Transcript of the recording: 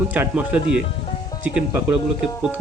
চাট মশলা দিয়ে চিকেন পাকোড়াগুলোকে প্রথম।